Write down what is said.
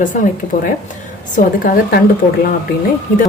ரசம் வைக்க போகிறேன். ஸோ அதுக்காக தண்டு போடலாம் அப்படின்னு. இதை.